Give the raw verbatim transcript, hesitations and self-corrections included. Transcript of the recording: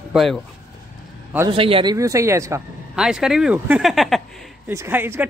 भाई वो हाँ तो सही है, रिव्यू सही है इसका। हाँ इसका रिव्यू इसका इसका।